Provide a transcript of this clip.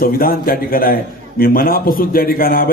संविधान त्या ठिकाणी आहे. मी मनापासून त्या ठिकाणी.